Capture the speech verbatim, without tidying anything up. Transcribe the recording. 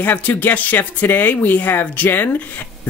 We have two guest chefs today. We have Jen.